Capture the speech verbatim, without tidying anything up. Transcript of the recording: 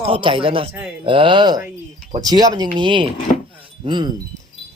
เข้าใจแล้วนะ ใช่ เออ มาอีก เพราะเชื้อมันยังมี อืม